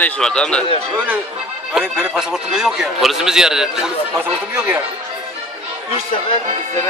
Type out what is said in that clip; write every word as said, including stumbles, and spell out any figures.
Ne işi var tamam da. Öyle hani benim pasaportum yok ya. Polisimi ziyaret etti. Polis pasaportum yok ya. Üç sefer.